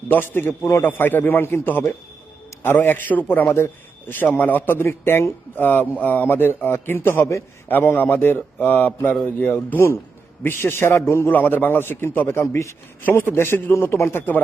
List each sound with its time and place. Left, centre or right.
0.1 s a man's voice: left
7.7 s a man's voice: left
11.3 s a man's voice: left
12.4 s a man's voice: left
13.1 s a man's voice: left